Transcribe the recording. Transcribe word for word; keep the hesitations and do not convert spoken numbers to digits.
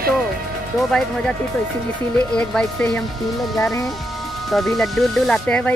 तो दो बाइक हो जाती, तो इसी इसीलिए एक बाइक से ही हम तीन लोग जा रहे हैं। तो अभी लड्डू उड्डू लाते हैं भाई।